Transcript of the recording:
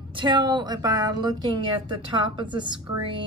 Tell by looking at the top of the screen.